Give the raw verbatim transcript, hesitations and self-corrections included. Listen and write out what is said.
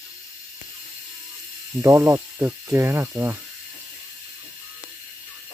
Đó lọt được kia nè tụi nó.